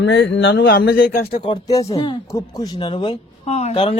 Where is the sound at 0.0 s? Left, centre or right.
Left.